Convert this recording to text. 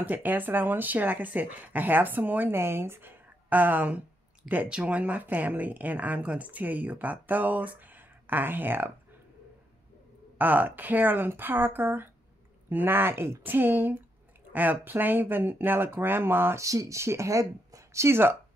Something else that I want to share, like I said, I have some more names that joined my family, and I'm going to tell you about those. I have Carolyn Parker, 918. I have Plain Vanilla Grandma. She's a